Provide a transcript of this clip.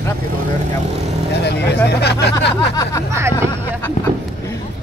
Rápido, ver, mi amor. Ya.